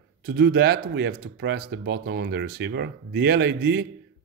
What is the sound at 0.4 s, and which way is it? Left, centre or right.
A man's voice, right.